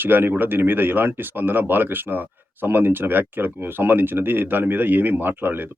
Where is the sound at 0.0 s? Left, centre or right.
Right.